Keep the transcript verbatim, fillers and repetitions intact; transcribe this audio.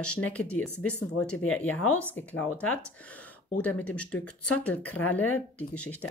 Schnecke, die es wissen wollte, wer ihr Haus geklaut hat, oder mit dem Stück Zottelkralle, die Geschichte.